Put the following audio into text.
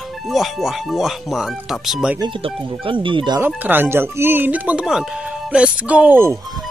Wah, wah, wah, mantap. Sebaiknya kita kumpulkan di dalam keranjang ini teman-teman. Let's go.